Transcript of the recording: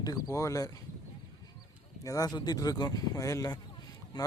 வீட்டுக்கு போகலை, இங்கே தான் சுற்றிட்டு இருக்கோம் வயலில்.